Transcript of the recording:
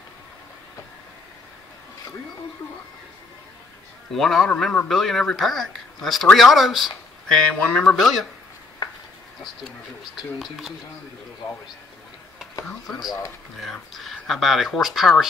Three autos or what? One auto memorabilia in every pack. That's 3 autos and 1 memorabilia. I still remember if it was 2 and 2 sometimes, or it was always 3. I don't think so. Yeah. How about a horsepower